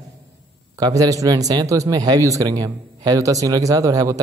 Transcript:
काफ़ी सारे स्टूडेंट्स हैं, तो इसमें have use करेंगे हम। हैज़ होता है सिंगुलर के साथ और हैव होता है।